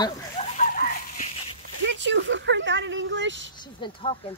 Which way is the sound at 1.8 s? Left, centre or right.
Right.